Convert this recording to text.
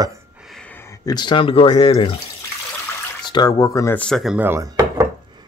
It's time to go ahead and start working on that second melon.